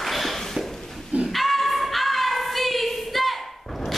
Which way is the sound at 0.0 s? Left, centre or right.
Centre.